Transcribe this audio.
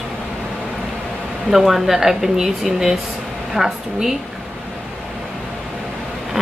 The one that I've been using this past week.